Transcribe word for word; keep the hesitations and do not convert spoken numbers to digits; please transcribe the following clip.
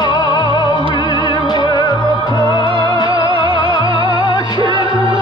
외롭고.